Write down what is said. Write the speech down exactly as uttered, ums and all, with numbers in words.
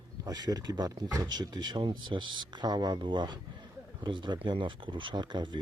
A Świerki Bartnica trzy tysiące. Skała była rozdrabniana w kruszarkach.